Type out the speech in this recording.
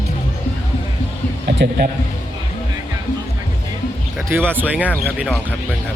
เชิญครับ ก็ถือว่าสวยงามครับพี่น้องครับเบิ่งครับ